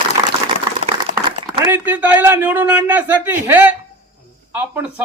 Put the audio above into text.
प्रणितीताईला निवडून आणण्यासाठी हे आपण.